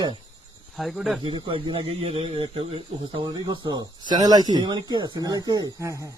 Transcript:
হাইকোর্টের। যে কয়েকদিন আগে ইয়ে একটা উপস্থাপনা করছো। চ্যানেল I কি? মানে কে চ্যানেল কে? হ্যাঁ হ্যাঁ।